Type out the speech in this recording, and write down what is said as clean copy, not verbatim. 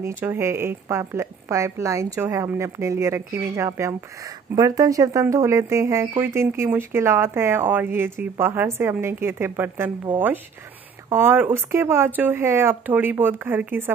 जो है एक पाइपलाइन जो है हमने अपने लिए रखी हुई, जहाँ पे हम बर्तन शर्तन धो लेते हैं। कोई दिन की मुश्किलात है। और ये जी बाहर से हमने किए थे बर्तन वॉश। और उसके बाद जो है अब थोड़ी बहुत घर की।